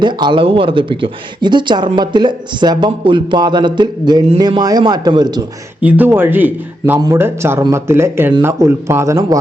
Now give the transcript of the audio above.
അളവ് വർദ്ധിപ്പിക്കും. ഇത് ചർമ്മത്തിലെ സെബം ഉൽപാദനത്തിൽ ഗണ്യമായ മാറ്റം വരുത്തുന്നു. ഇതുവഴി നമ്മുടെ ചർമ്മത്തിലെ എണ്ണ ഉൽപാദനം